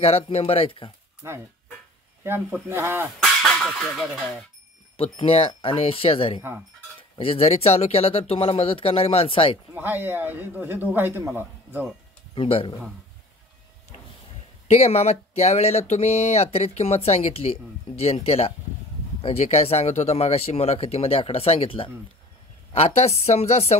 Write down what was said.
घरात मेंबर आहेत का? नाही, त्यान पुतण्या हा, त्यांचा शेजारी आहे. पुतण्या आणि शेजारी. हा. म्हणजे जरी चालू केला तर तुम्हाला मदत करणारी माणसं आहेत. मग हा, हे दोघं आहेत मला जवळ. बरं बरं. हा. ठीक आहे मामा, त्यावेळेला तुम्ही यात्रेत किंमत सांगितली जनतेला, जे काय सांगत होता मागाशी मुलाखतीमध्ये आकडा सांगितला. आता समजा.